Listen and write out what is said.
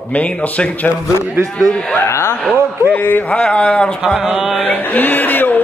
Main og second channel, ved vi? Ja. Okay, hej hej, Anders Breinholt. Idiot.